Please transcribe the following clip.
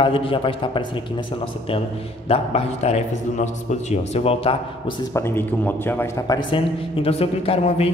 Ele já vai estar aparecendo aqui nessa nossa tela da barra de tarefas do nosso dispositivo. Se eu voltar, vocês podem ver que o modo já vai estar aparecendo. Então, se eu clicar uma vez,